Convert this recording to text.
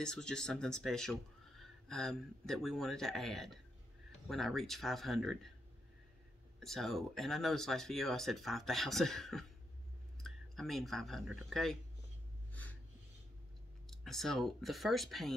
This was just something special that we wanted to add when I reached 500. So, and I know this last video I said 5,000. I mean 500, okay? So the first paint.